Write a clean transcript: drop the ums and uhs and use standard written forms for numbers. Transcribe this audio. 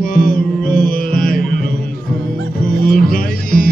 Are all I long for, 'cause I.